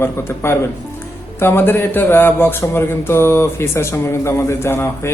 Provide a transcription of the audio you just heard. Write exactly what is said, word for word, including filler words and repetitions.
করতে পারবেন। তো আমাদের এটার বক্স সম্পর্কে কিন্তু, ফিচার সম্পর্কে কিন্তু আমাদের জানা হয়ে।